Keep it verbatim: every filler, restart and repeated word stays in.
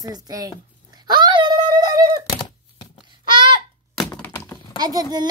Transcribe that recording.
Thing. Ah! And then the